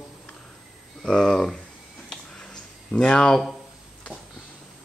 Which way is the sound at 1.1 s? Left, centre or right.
Centre.